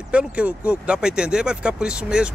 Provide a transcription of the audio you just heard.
Pelo que dá para entender, vai ficar por isso mesmo.